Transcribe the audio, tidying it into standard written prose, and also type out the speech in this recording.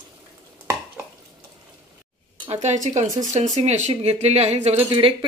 आता ह्याची कन्सिस्टन्सी मी अशी घेतलेली आहे, जवळजवळ 1.5 एक.